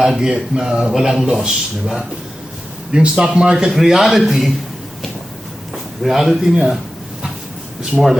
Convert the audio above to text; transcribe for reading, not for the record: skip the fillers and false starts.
Lagi na walang loss, di ba? Yung stock market reality niya is more.